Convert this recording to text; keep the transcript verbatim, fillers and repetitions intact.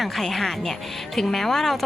อ่างไข่หาดเนี่ยถึงแม้ว่าเราจะ